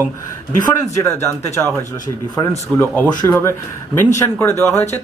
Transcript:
Difference যেটা জানতে চাওয়া হয়েছিল সেই ডিফারেন্সগুলো অবশ্যইভাবে মেনশন করে দেওয়া হয়েছে।